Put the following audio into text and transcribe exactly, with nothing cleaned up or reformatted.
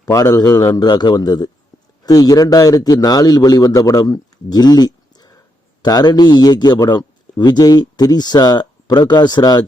பாடல்கள் நன்றாக வந்தது. இரண்டாயிரத்தி நாலில் வெளிவந்த படம் கில்லி. தரணி இயக்கிய படம். விஜய், திரிஷா, பிரகாஷ்ராஜ்.